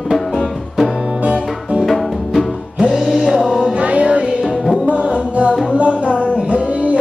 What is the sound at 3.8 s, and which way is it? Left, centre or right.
Music, right.